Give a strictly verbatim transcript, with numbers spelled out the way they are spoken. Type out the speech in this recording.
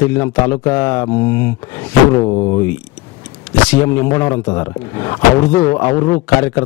ಇಲ್ಲಿ ನಮ್ಮ ತಾಲೂಕಾ ಇವರು ಸಿ ಎಂ ನಿಂಬಣ್ಣವ್ರು ಅಂತ ಅದಾರ, ಅವ್ರದ್ದು ಅವರು ಕಾರ್ಯಕರ್ತ.